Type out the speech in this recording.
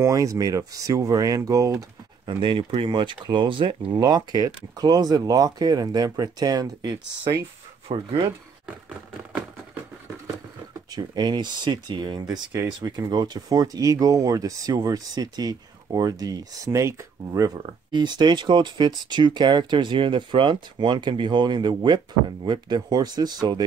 Coins made of silver and gold. And then you pretty much close it, lock it, close it, lock it, and then pretend it's safe for good. To any city. In this case, we can go to Fort Eagle or the Silver City or the Snake River. The stagecoach fits two characters here in the front. One can be holding the whip and whip the horses so they